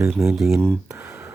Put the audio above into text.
Mai dingin.